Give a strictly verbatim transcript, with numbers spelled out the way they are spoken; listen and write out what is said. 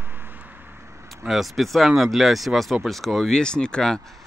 Специально для Севастопольского вестника.